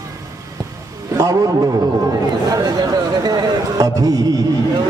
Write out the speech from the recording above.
आवो लो अभी।